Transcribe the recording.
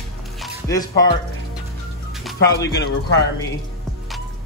This part is probably gonna require me